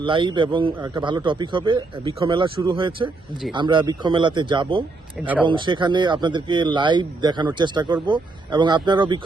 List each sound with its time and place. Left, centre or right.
0.0 s a man's voice: centre
5.2 s speech: centre
5.5 s a man's voice: centre